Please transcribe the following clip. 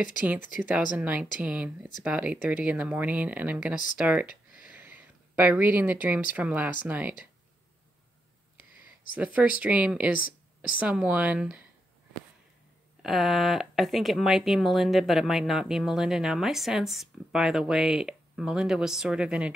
15th, 2019. It's about 8:30 in the morning, and I'm going to start by reading the dreams from last night. So the first dream is someone, I think it might be Malynda, but it might not be Malynda. Now, my sense, by the way, Malynda was sort of in a